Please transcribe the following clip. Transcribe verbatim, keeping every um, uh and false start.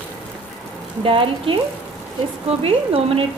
डाल के इसको भी दो मिनट।